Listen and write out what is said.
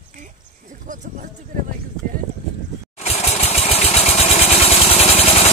কত কষ্ট করে বাইক।